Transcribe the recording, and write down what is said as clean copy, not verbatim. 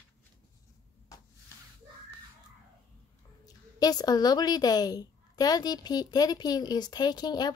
It's a lovely day. Daddy Pig is taking